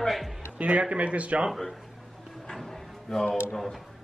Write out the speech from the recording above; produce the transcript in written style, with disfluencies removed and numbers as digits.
You think I can make this jump? No, no.